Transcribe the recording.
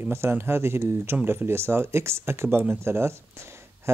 مثلا هذه الجملة في اليسار x أكبر من 3.